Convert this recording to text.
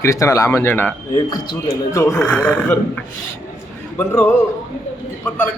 ಕ್ರಿಸ್ತನ ಲಾಮಂಜಣ್ಣ. ಏ ಚೂರು ಎಲ್ಲ ಓಡಾಡ್ತಾರೆ. ಬಂದ್ರು 24.